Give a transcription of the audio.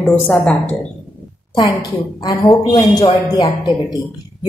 dosa batter. Thank you and hope you enjoyed the activity.